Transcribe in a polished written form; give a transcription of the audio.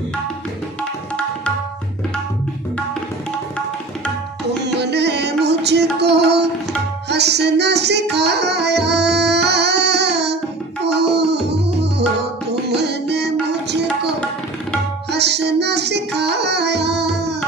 तुमने मुझको हंसना सिखाया, ओ तुमने मुझको हंसना सिखाया।